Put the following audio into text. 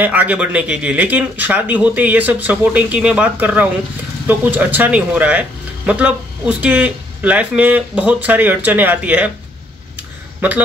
आगे बढ़ने के लिए। लेकिन शादी होते ये सब सपोर्टिंग की मैं बात कर रहा हूँ तो कुछ अच्छा नहीं हो रहा है। मतलब उसकी लाइफ में बहुत सारी अड़चने आती है। मतलब।